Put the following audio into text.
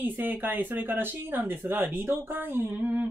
正解。それから C なんですが、リドカイン。